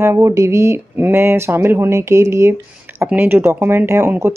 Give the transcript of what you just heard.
है वो डीवी में शामिल होने के लिए अपने जो डॉक्यूमेंट है उनको।